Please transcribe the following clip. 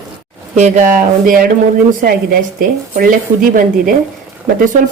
ಈಗ ಒಂದು 2-3 ನಿಮಿಷ ಆಗಿದೆ ಅಷ್ಟೇ. ಒಳ್ಳೆ ಕುದಿ ಬಂದಿದೆ. ಮತ್ತು ಸ್ವಲ್ಪ.